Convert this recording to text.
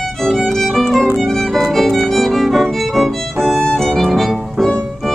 (no speech)